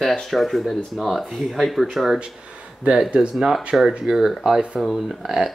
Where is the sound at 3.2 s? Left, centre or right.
Centre.